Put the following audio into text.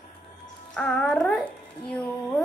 R U.